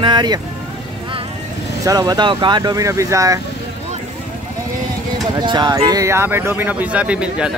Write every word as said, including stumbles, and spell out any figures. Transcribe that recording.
आ रही है। चलो बताओ कहाँ डोमिनो पिज्जा है? अच्छा, ये यहाँ पे डोमिनो पिज्जा भी मिल जाता है।